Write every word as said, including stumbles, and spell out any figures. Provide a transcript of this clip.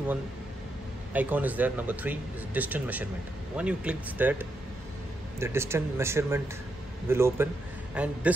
One icon is there, number three is distance measurement. When you click that, the distance measurement will open, and this